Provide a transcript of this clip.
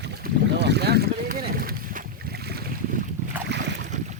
જો, ક્યાં પકડી છે ને?